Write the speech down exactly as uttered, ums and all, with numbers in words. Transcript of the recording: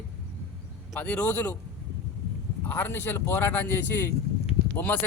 పది రోజులు అహర్నిశలు పోరాటం చేసి బొమ్మ.